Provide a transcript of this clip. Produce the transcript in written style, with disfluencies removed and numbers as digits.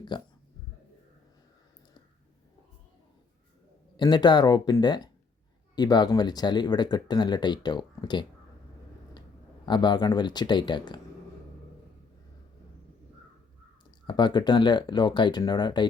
എന്നിട്ട് ആ റോപ്പിന്റെ ഈ ഭാഗം വലിച്ചാൽ ഇവിടെ കെട്ട് നല്ല ടൈറ്റാവും. ഓക്കെ, ആ ഭാഗം വലിച്ച് ടൈറ്റാക്കുക. അപ്പോൾ ആ കെട്ട് നല്ല ലോക്കായിട്ടുണ്ട്, അവിടെ.